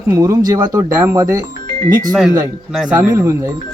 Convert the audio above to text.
मुरुम जेव्हा तो डॅममध्ये मिक्स होऊन जाईल, सामील होऊन जाईल.